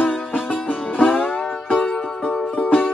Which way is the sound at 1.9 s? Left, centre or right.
Left.